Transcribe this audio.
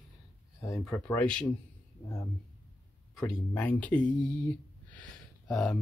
In preparation. Pretty manky.